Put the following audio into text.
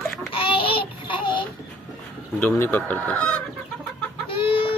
दुम नहीं पकड़ता।